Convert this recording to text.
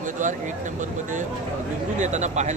उमेदवार एक नंबरमध्ये निवडून येताना पाहायला.